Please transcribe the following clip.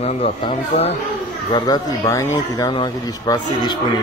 Andando a Tampa, guardate i bagni, ti danno anche gli spazi disponibili.